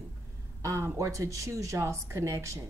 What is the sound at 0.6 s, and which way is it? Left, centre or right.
Speech, right.